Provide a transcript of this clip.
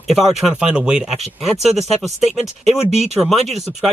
If I were trying to find a way to actually answer this type of statement, it would be to remind you to subscribe.